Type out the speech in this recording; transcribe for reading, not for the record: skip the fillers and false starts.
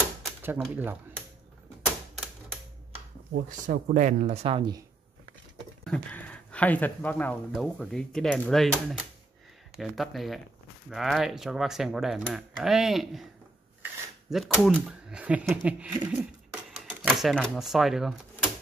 Chắc nó bị lỏng. Ủa, sao có đèn là sao nhỉ? Hay thật, bác nào đấu cả cái đèn vào đây nữa này. Để em tắt này. Đấy, cho các bác xem có đèn này. Đấy. Rất cool. Để xem nào, nó soi được không?